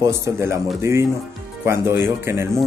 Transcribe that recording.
Apóstol del amor divino cuando dijo que en el mundo